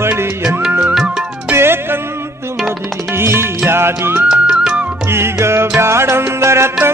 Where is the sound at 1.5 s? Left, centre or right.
Right.